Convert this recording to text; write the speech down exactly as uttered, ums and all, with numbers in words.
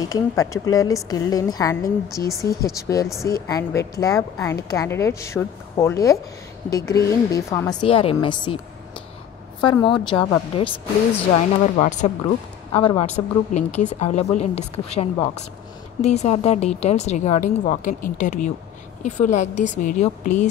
Seeking particularly skilled in handling G C, H P L C and wet lab, and candidates should hold a degree in B Pharmacy or M S C. For more job updates, please join our WhatsApp group. Our WhatsApp group link is available in description box. These are the details regarding walk-in interview. If you like this video, please